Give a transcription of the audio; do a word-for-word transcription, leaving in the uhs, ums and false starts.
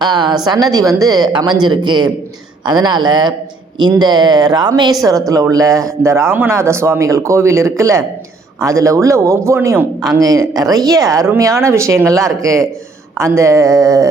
சன்னதி வந்து அமைஞ்சிருக்கு. அதனால் இந்த ராமேஸ்வரத்தில் உள்ள இந்த ராமநாத சுவாமிகள் கோவில் இருக்குல்ல, அதில் உள்ள ஒவ்வொன்றையும் அங்கே நிறைய அருமையான விஷயங்கள்லாம் இருக்குது. அந்த.